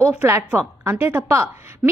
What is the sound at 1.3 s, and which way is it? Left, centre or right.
Speech, right.